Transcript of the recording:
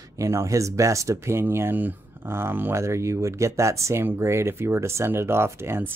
You know, his best opinion, whether you would get that same grade if you were to send it off to